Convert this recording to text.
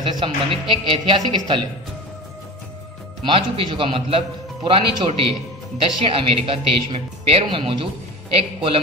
से संबंधित एक ऐतिहासिक स्थल है। माचू पिचू का मतलब पुरानी चोटी है। दक्षिण अमेरिका देश में पेरू में मौजूद एक।